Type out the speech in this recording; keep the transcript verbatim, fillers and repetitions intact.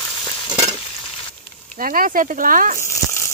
வெங்காயம் சேர்த்துக்கலாம்.